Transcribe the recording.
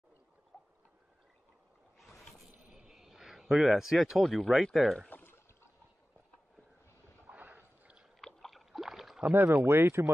Look at that. See, I told you right there. I'm having way too much.